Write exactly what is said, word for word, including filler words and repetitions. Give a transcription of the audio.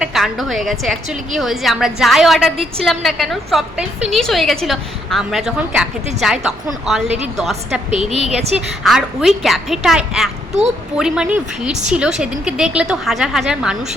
কাণ্ড হয়ে গেছে। অ্যাকচুয়ালি কী হয়েছে, আমরা যাই অর্ডার দিচ্ছিলাম না কেন সবটাই ফিনিশ হয়ে গেছিলো। আমরা যখন ক্যাফেতে যাই তখন অলরেডি দশটা পেরিয়ে গেছে, আর ওই ক্যাফেটায় এত পরিমাণে ভিড় ছিল সেদিনকে, দেখলে তো হাজার হাজার মানুষ।